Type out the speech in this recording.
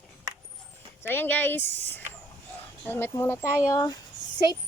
So, ayan guys. Helmet muna tayo. Safe.